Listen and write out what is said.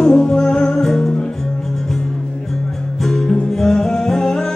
(no speech)